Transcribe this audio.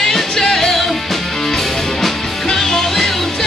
Angel, come on, little.